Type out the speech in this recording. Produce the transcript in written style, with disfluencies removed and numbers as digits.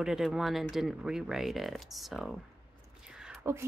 It in one and didn't rewrite it, so. Okay.